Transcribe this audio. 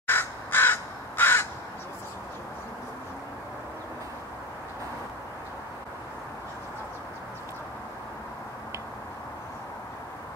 (no speech)